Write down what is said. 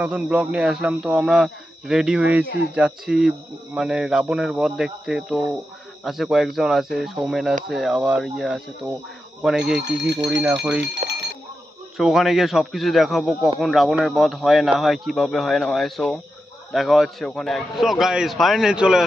নতুন ব্লগ নিয়ে আসলাম। তো আমরা রেডি হয়েছি, যাচ্ছি মানে রাবণের বধ দেখতে। তো আছে কয়েকজন আছে, সৌমেন আছে, আবার ইয়ে আছে। তো ওখানে গিয়ে কী কী করি না করি, তো ওখানে গিয়ে সব কিছু দেখাবো, কখন রাবণের বধ হয় না হয়, কীভাবে হয় না হয়। সো দেখা হচ্ছে ওখানে। So guys finally চলে।